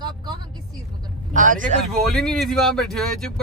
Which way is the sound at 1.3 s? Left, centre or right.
Right.